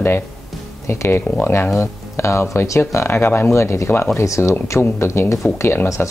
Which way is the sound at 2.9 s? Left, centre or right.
Left.